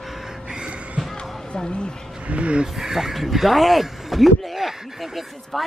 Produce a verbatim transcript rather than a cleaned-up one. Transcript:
It's uneven. You fucking go ahead. You laugh. You think this is funny?